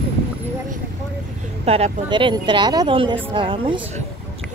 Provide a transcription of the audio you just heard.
Para poder entrar a donde estábamos.